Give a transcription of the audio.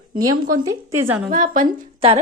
नियम कोणते ते जाणून आपण तारक.